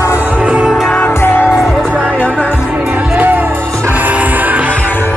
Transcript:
Minha vez, Diana, minha vez.